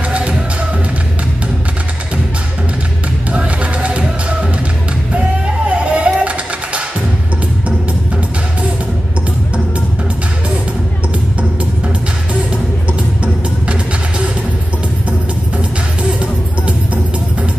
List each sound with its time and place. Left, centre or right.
0.1 s music: right
3.3 s music: right
5.7 s music: right
16.0 s music: right